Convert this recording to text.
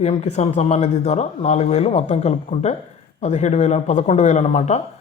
PM Kisan Samman Nidhi ద్వారా 4,000, మొత్తం కలుపుకుంటే 17,000, 11,000 అనమాట.